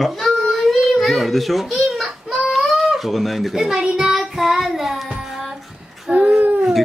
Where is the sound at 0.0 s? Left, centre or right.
Centre.